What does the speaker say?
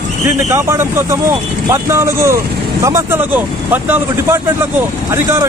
దీన్ని కాపాడడం కోసము 14 సంస్థలకు, 14 డిపార్ట్మెంట్లకు అధికారం.